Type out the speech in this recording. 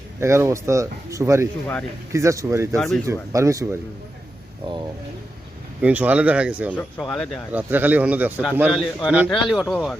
11 বস্তা সুপারি। সুপারি। কি জাত সুপারি? বার্মি সুপারি। বার্মি সুপারি। ও, তুমি সকালে দেখা গেছে হলো? সকালে দেখা। রাত্রে খালি হনো দেখছো তোমার? রাত্রে খালি অটো।